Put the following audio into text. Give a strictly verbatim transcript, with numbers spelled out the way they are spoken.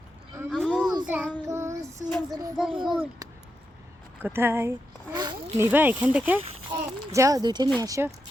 আম্মু, দেখো সুন্দর ফুল। কোথায় নিবা এখান থেকে? যাও, দুইটা নিয়ে আসো।